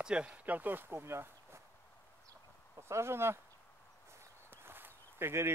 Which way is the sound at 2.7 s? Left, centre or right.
Right.